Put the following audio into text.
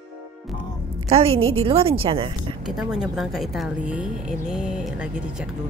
Kali ini di luar rencana. Kita mau nyebrang ke Itali. Ini lagi dicek dulu.